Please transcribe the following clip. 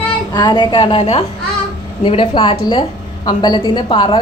ആനയെ കാണാനാ? ഇന്നിവിടെ ഫ്ലാറ്റിൽ അമ്പലത്തിൽ നിന്ന് പറ.